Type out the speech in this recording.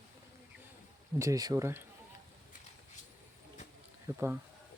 जय शिवराय. हे पहा.